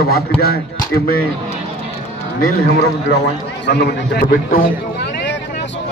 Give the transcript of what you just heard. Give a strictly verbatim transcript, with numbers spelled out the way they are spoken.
बात की जाए टीम में नील हेम्ब्रम जुड़ा हुआ है नंदमणि बिट्टू।